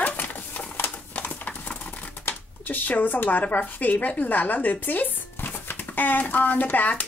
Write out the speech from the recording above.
Just shows a lot of our favorite Lalaloopsies. And on the back